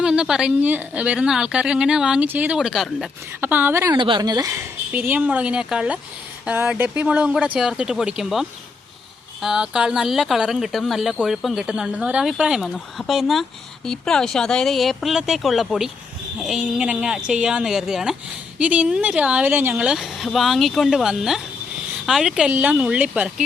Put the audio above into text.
എന്ന് പറഞ്ഞ് വരുന്ന ആൾക്കാർക്ക് അങ്ങനെ വാങ്ങി ചെയ്ത് കൊടുക്കാറുണ്ട്. അപ്പോൾ അവരാണ് പറഞ്ഞത് പിരിയം മുളകിനേക്കാൾ ഡെപ്പി മുളകും കൂടെ ചേർത്തിട്ട് പൊടിക്കുമ്പം നല്ല കളറും കിട്ടും, നല്ല കൊഴുപ്പും കിട്ടുന്നുണ്ടെന്ന് ഒരഭിപ്രായം വന്നു. അപ്പോൾ എന്നാൽ ഇപ്രാവശ്യം, അതായത് ഏപ്രിലത്തേക്കുള്ള പൊടി ഇങ്ങനെ അങ്ങ് ചെയ്യാമെന്ന് കരുതിയാണ്. ഇത് ഇന്ന് രാവിലെ ഞങ്ങൾ വാങ്ങിക്കൊണ്ട് വന്ന് അഴുക്കെല്ലാം നുള്ളിപ്പറക്കി.